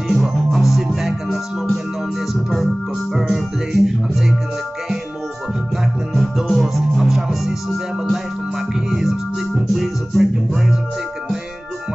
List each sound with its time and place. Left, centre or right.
0.1 s music: centre
3.2 s music: centre
6.1 s music: centre